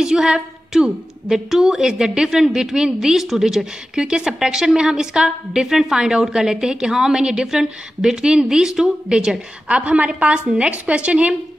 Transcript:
You have 2. The 2 is the difference between these two digit, क्योंकि subtraction में हम इसका different find out कर लेते हैं कि how many different between these two digit. अब हमारे पास नेक्स्ट क्वेश्चन है।